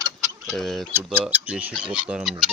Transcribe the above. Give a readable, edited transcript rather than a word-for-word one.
Evet, burada yeşil otlarımız.